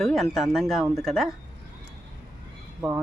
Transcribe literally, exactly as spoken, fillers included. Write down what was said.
ఎంత అందంగా ఉంది కదా, బాగుంది.